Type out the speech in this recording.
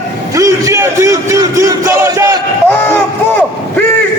Türkiye Türktür, Türk kalacak. Apo. Hiç.